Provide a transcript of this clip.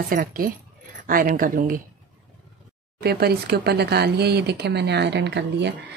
से रख के आयरन कर लूँगी। पेपर इसके ऊपर लगा लिया, ये देखें मैंने आयरन कर लिया।